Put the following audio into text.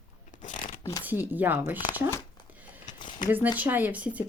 І ці явища, визначає всі ці.